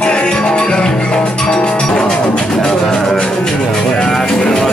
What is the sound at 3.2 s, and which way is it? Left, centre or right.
Speech, centre.